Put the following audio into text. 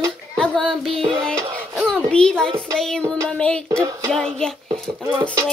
I'm gonna be like slaying with my makeup, yeah. I'm gonna slay.